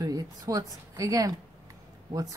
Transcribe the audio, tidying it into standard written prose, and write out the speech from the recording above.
It's what's, again, what's